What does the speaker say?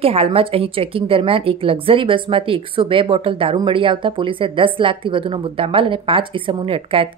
કે હાલમાં જ અહીં ચેકિંગ દરમિયાન એક લક્ઝરી બસમાંથી 102 બોટલ દારૂ મળી આવતા પોલીસે 10 લાખથી વધુનો મુદ્દામાલ અને 5 ઇસમોની અટકાયત.